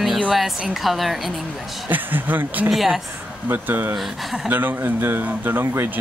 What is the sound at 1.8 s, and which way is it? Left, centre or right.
Speech, right.